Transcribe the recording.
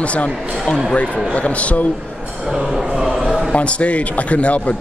Sound ungrateful. Like, I'm so on stage, I couldn't help but